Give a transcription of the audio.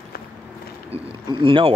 No,